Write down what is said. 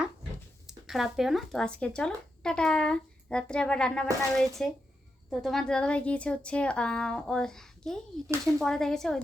খারাপ পেও না। তো আজকে চলো টাটা, রাত্রে আবার রান্না বান্না রয়েছে। তো তোমাদের দাদাভাই গিয়েছে হচ্ছে কি টিউশন পড়াতে গেছে ওই।